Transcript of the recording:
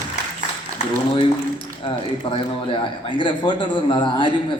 ബ്രൂണോയും ഈ പറയുന്ന പോലെ ഭയങ്കര എഫേർട്ട് എടുത്തിട്ടുണ്ട്. അത് ആരും.